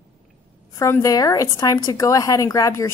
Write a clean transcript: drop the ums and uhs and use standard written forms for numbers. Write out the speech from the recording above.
From there, it's time to go ahead and grab your